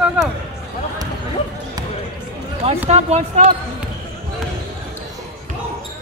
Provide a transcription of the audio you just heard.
Go, go. One stop, one stop.